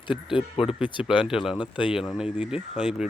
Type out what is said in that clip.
പൊടിപ്പിച്ച പ്ലാന്റുകളാണ്, തൈകളാണ്. ഇതിൽ ഹൈബ്രിഡ്.